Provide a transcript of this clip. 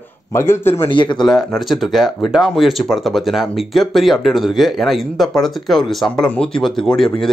மகிழ் திருமேனி இயக்கத்தில் நடிச்சிட்டு இருக்க விடாமுயற்சி படத்தை பற்றின மிகப்பெரிய அப்டேட் வந்திருக்கு. ஏன்னா இந்த படத்துக்கு அவருக்கு சம்பளம் 110 கோடி அப்படிங்கிறது.